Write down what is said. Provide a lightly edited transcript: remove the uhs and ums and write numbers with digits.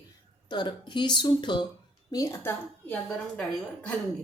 तर ही सुंठ मी आता या गरम डाळीवर घालून घेते.